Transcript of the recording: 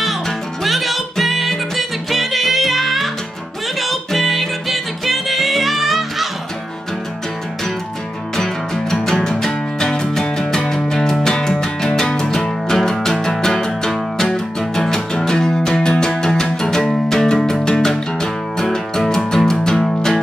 We'll go bankrupt in the candy aisle. We'll go bankrupt in the candy aisle.